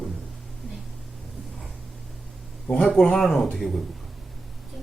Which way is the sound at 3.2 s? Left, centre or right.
Centre.